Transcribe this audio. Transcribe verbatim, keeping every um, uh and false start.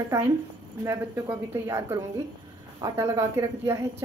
Time मैं बच्चों को अभी तैयार करूँगी। आटा लगा के रख दिया है।